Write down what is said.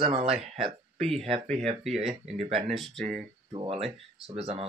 सबैजनालाई happy happy happy है independence day to all है सबैजना।